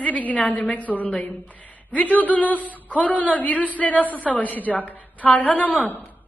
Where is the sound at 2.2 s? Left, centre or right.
Left.